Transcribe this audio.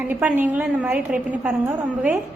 கண்டிப்பாக நீங்களும் இந்த மாதிரி ட்ரை பண்ணி பாருங்கள். ரொம்பவே